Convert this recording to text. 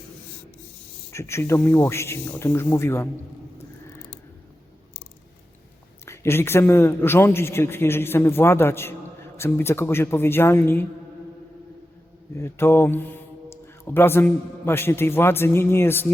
Czyli do miłości. O tym już mówiłem. Jeżeli chcemy rządzić, jeżeli chcemy władać, chcemy być za kogoś odpowiedzialni, to obrazem właśnie tej władzy nie jest